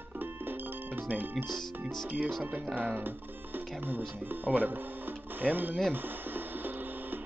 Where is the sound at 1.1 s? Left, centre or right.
Right.